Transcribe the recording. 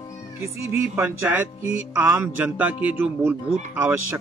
किसी भी पंचायत की आम जनता के जो मूलभूत आवश्यकता।